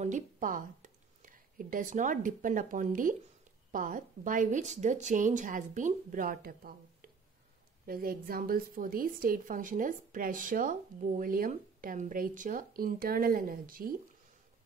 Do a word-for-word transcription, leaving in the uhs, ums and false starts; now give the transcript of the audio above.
The path. It does not depend upon the path by which the change has been brought about. There's examples for the state function is pressure, volume, temperature, internal energy.